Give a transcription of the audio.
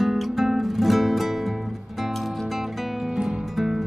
(no speech)